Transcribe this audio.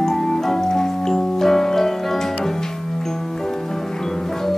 (no speech)